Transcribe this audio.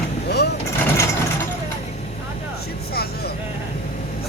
어? 14절. 14절. 예.